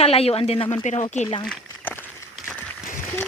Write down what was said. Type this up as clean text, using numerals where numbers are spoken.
Kalayuan din naman pero okay lang.